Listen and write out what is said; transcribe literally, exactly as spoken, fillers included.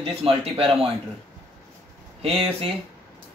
This multipara monitor. Here you see.